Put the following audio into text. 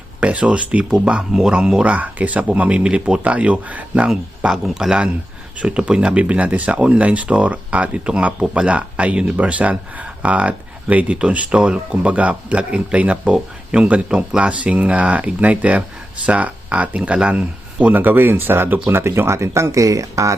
Pesos. Di po ba murang-mura kaysa po mamimili po tayo ng bagong kalan? So ito po yung nabibili natin sa online store at ito nga po pala ay universal at ready to install. Kumbaga plug and play na po yung ganitong klaseng igniter sa ating kalan. Unang gawin, sarado po natin yung ating tangke at